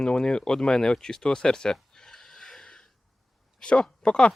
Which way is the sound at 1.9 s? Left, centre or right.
Centre.